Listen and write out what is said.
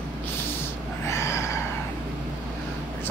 There's